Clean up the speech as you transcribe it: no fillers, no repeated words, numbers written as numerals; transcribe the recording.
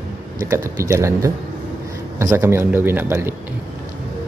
Dekat tepi jalan tu. Masa kami on the way nak balik.